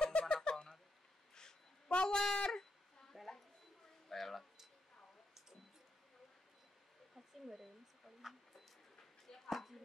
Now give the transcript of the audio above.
Mana kolna? Power. Bela. Baiklah. Kasih meureun sekali.